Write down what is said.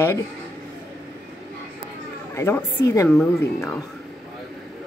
I don't see them moving though.